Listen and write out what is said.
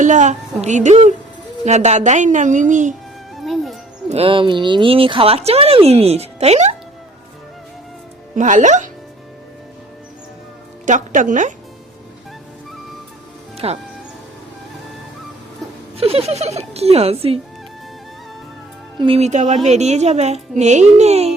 দিদুর না দাদাই না মিমি? ও মিমি, মিমি খাওয়াচ্ছে মানে মিমির, তাই না? ভালো টক টক না? খাও। কি হাসি। মিমি তো আবার বেরিয়ে যাবে। নেই নেই।